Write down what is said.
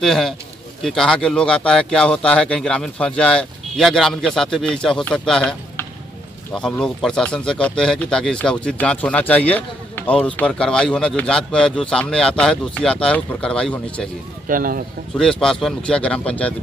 हैं कि कहाँ के लोग आता है, क्या होता है, कहीं ग्रामीण फंस जाए या ग्रामीण के साथ भी ऐसा हो सकता है। तो हम लोग प्रशासन से कहते हैं कि ताकि इसका उचित जांच होना चाहिए और उस पर कार्रवाई होना, जो जांच पर जो सामने आता है, दोषी आता है, उस पर कार्रवाई होनी चाहिए। क्या नाम है आपका? सुरेश पासवान, मुखिया ग्राम पंचायत।